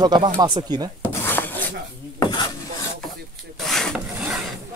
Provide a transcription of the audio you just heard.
Jogar mais massa aqui, né?